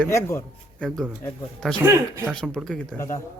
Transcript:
এক ঘর। এক ঘর। এক ঘর। তার সম্পর্কে কি? দাদা।